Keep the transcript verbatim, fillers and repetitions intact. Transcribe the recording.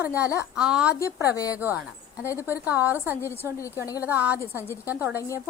പറഞ്ഞാൽ ആദ്യ പ്രവേഗമാണ്. അതായത് ഇപ്പോൾ ഒരു കാറ് സഞ്ചരിച്ചുകൊണ്ടിരിക്കുകയാണെങ്കിൽ അത് ആദ്യം സഞ്ചരിക്കാൻ തുടങ്ങിയപ്പോൾ.